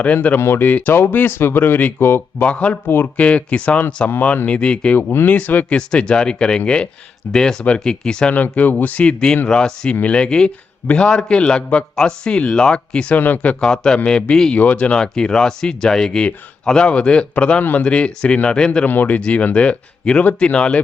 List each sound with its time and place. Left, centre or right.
0.0 s speech: centre
0.3 s speech: left
2.5 s speech: centre
2.8 s speech: left
3.2 s speech: centre
4.9 s speech: left
5.6 s speech: centre
8.5 s speech: left
18.9 s speech: left